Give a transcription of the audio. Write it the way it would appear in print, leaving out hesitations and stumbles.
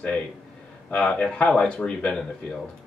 State. It highlights where you've been in the field.